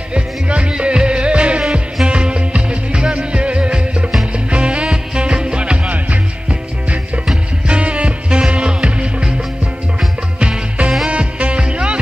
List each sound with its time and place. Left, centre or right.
0.1 s music: right
1.6 s music: centre
2.0 s music: centre
7.6 s music: right
10.4 s music: centre